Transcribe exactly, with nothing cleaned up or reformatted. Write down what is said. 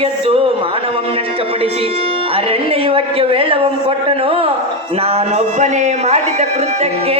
ಎದ್ದು ಮಾನವಂ ನಷ್ಟಪಡಿಸಿ ಅರಣ್ಯ ಯುವಕ್ಕೆ ವೇಳವಂ ಕೊಟ್ಟನು. ನಾನೊಬ್ಬನೇ ಮಾಡಿದ ಕೃತ್ಯಕ್ಕೆ.